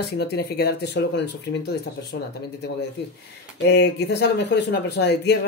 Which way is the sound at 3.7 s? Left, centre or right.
Left.